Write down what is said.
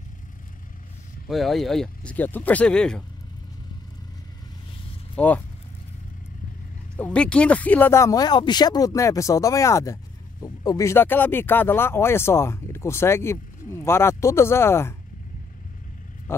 Olha, olha, olha. Isso aqui é tudo percevejo. Ó. O biquinho da fila da mãe. Ó, o bicho é bruto, né, pessoal? Dá uma olhada. O bicho dá aquela bicada lá, olha só. Ele consegue varar todas as